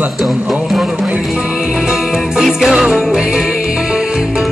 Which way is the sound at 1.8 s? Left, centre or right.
Centre.